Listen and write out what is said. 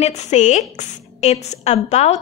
Unit 6, it's about